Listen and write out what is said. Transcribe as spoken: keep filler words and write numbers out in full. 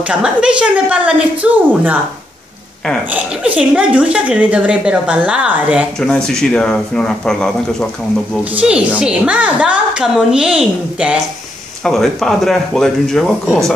Ma invece non ne parla nessuno. Eh. Eh, mi sembra giusto che ne dovrebbero parlare. Giornale Sicilia finora ha parlato, anche su Alcamo Blog. Sì, sì, ma ad Alcamo niente. Allora, il padre vuole aggiungere qualcosa?